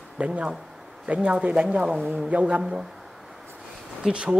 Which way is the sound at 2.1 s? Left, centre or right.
Right.